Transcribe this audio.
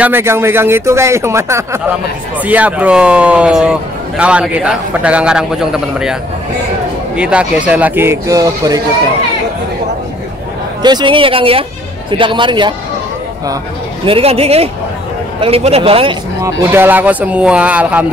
Megang-megang itu kayak yang mana? Siap bro. Kawan kita pedagang Karangpucung teman-teman ya. Kita geser lagi ke berikutnya. Guys, ini ya Kang ya. Sudah kemarin ya. Nah, nyeri kan dik nih. Teng liputnya barangnya udah laku semua, alhamdulillah.